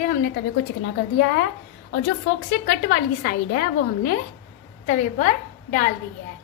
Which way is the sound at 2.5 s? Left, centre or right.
Left.